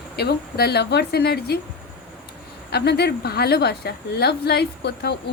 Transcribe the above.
এবং the lovers energy, আপনাদের ভালোবাসা, লাভ লাইফ কোথাও।